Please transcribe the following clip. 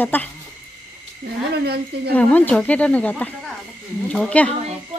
Ta. Muốn chỗ kia đó nữa ta. Chỗ kia.